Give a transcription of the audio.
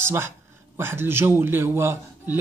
الصباح واحد الجو اللي هو.